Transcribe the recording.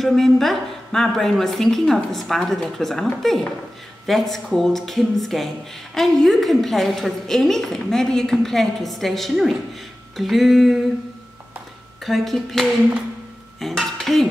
Remember, my brain was thinking of the spider that was out there. That's called Kim's Game. And you can play it with anything. Maybe you can play it with stationery. Glue, Koki pen, and pen.